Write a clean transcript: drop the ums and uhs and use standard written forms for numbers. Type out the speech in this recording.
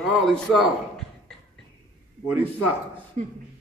All he saw were these socks.